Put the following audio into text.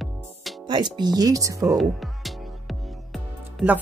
That is beautiful. Love